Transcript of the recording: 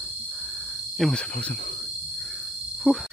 Emo sa phao sum.